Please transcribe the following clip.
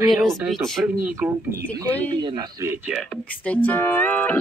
Не разбить. Této první kloubní výživě na světě. Кстати.